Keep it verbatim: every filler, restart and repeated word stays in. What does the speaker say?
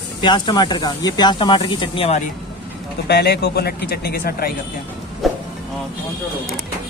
प्याज टमाटर का, ये प्याज टमाटर की चटनी हमारी। तो पहले कोकोनट की चटनी के साथ ट्राई करते हैं। हाँ, कौन सा लोगे?